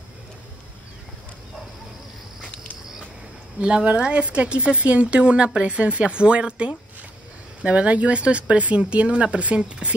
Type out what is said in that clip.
La verdad es que aquí se siente una presencia fuerte. La verdad yo estoy presintiendo una presencia.